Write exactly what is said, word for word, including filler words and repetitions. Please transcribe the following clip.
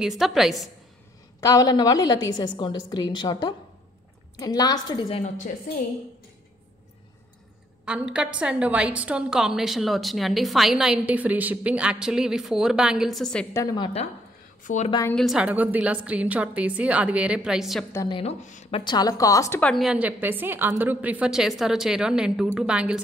Is the price. కావాలన్న వాళ్ళు ఇలా తీసేసుకోండి screen shot. And last design వచ్చేసి అన్కట్స్ and white stone కాంబినేషన్లో వచ్చినాయి అండి. Five ninety free shipping. Actually ఇవి four bangles set అనమాట. ఫోర్ బ్యాంగిల్స్ అడగొద్దు ఇలా స్క్రీన్ షాట్ తీసి, అది వేరే ప్రైస్ చెప్తాను నేను. బట్ చాలా కాస్ట్ పడినాయి అని చెప్పేసి అందరూ ప్రిఫర్ చేస్తారో చేయరో అని నేను two two bangles.